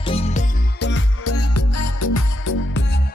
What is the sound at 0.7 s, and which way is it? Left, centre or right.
Music, left.